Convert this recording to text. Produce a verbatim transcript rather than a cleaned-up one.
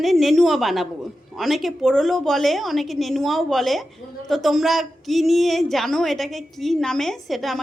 নেনুয়া বানাবো। অনেকে পোড়লও বলে, অনেকে নেনুয়াও বলে। তো তোমরা কি নিয়ে জানো এটাকে কি নামে সেটা আমার।